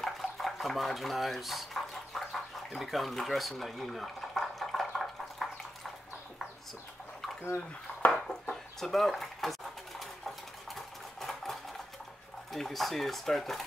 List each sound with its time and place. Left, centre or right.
0.0 s dishes: centre
2.7 s boiling: centre
7.4 s speech: left
8.1 s a sound: centre
12.5 s speech: centre